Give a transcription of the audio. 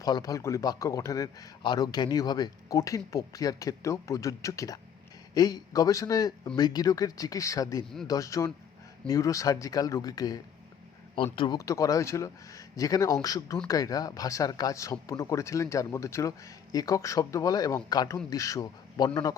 ফলাফলগুলি বাক্য গঠনের আরও জ্ঞানীয়ভাবে কঠিন প্রক্রিয়ার ক্ষেত্রেও প্রযোজ্য কিনা। এই গবেষণায় মৃগীরোগের চিকিৎসাধীন 10 জন নিউরোসার্জিক্যাল রোগীকে অন্তর্ভুক্ত করা হয়েছিল, যেখানে অংশগ্রহণকারীরা ভাষার কাজ সম্পূর্ণ করেছিলেন, যার মধ্যে ছিল একক শব্দ বলা এবং কার্টুন দৃশ্য বর্ণনা।